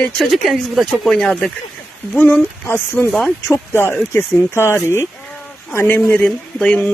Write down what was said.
Çocukken biz burada çok oynardık. Bunun aslında çok daha ötesinin tarihi annemlerin, dayımların.